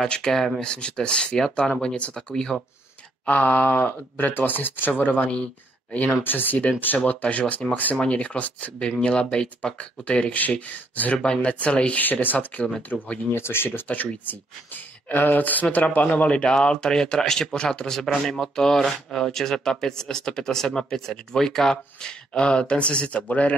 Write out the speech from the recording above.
Myslím, že to je z Fiata nebo něco takového. A bude to vlastně zpřevodovaný jenom přes jeden převod, takže vlastně maximální rychlost by měla být pak u té rikši zhruba necelých 60 km v hodině, což je dostačující. Co jsme teda plánovali dál, tady je teda ještě pořád rozebraný motor ČZ 157 502, ten se sice bude